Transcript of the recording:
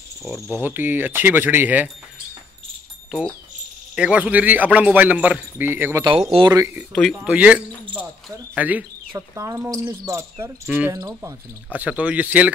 और बहुत ही अच्छी बछड़ी है। तो एक बार सुधीर जी अपना मोबाइल नंबर भी एक बताओ। और तो ये 1972 है जी 971972 6959। अच्छा, तो ये सेल।